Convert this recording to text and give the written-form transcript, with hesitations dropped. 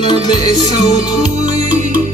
Bể sầu thôi.